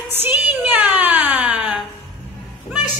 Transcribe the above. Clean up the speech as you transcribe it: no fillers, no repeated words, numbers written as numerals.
Tinha! Mas